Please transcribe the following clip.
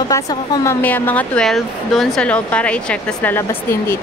Papasok ako mamaya mga 12 doon sa loob para i-check, tas lalabas din dito.